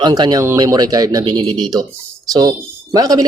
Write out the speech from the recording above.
Ang kanyang memory card na binili dito. So, mga kabili.